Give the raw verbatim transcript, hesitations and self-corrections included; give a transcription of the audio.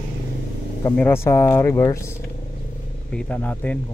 Kamera sa reverse. Kita natin.